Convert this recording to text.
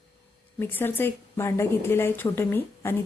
मिक्सरचं एक भांडं घेतलेलं आहे छोटं मी आणि.